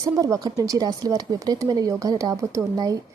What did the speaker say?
December 1 నుంచి రాశుల వారికి విపరీతమైన యోగాలు రాబోతూ ఉన్నాయి.